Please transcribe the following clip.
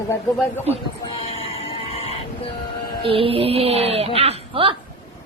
એ આ હો.